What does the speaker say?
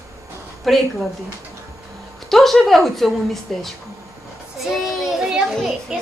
Приклади. Хто живе у цьому містечку? Цифри.